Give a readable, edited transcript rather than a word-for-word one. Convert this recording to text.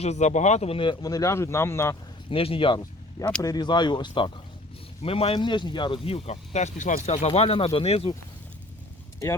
Забагато, вони ляжуть нам на нижній ярус. Я прирізаю ось так. Ми маємо нижній ярус, гілка теж пішла вся завалена донизу. Я